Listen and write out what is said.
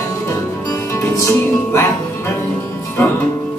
It's you I'm running from.